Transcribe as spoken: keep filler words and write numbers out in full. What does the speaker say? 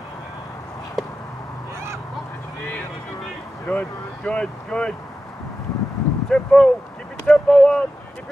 Good, good, good. Tempo, keep your tempo up. Keep your